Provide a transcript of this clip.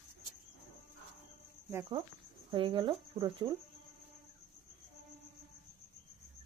দেখো হয়ে গেল পুরো চুল।